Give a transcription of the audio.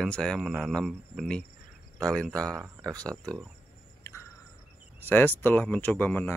Saya menanam benih Talenta F1. Saya setelah mencoba